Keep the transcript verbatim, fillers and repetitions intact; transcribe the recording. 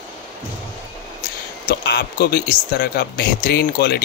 तो आपको भी इस तरह का बेहतरीन क्वालिटी।